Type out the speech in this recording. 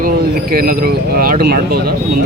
ಇದಕ್ಕೆ ಏನಾದರೂ ಆರ್ಡ್ರ್ ಮಾಡ್ಬೋದಾ ಮುಂದೆ?